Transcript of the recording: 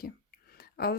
Але